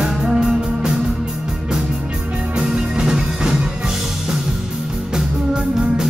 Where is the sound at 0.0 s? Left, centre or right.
Centre.